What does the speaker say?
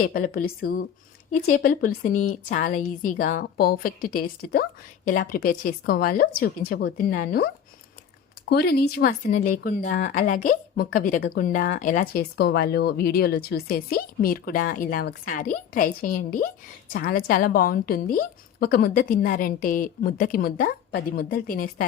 చేపల పులుసు. ఈ చేపల పులుసుని చాలా ఈజీగా పర్ఫెక్ట్ టేస్ట్తో ఎలా ప్రిపేర్ చేసుకోవాలో చూపించబోతున్నాను. కూర నీచు వాసన లేకుండా అలాగే ముక్క విరగకుండా ఎలా చేసుకోవాలో వీడియోలో చూసేసి మీరు కూడా ఇలా ఒకసారి ట్రై చేయండి. చాలా చాలా బాగుంటుంది. ఒక ముద్ద తిన్నారంటే ముద్దకి ముద్ద 10 ముద్దలు తినేస్తారు.